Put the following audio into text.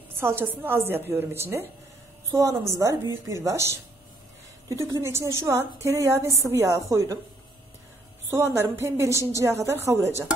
Salçasını az yapıyorum içine. Soğanımız var, büyük bir baş. Düdüklünün içine şu an tereyağı ve sıvı yağ koydum. Soğanlarımı pembeleşinceye kadar kavuracağım.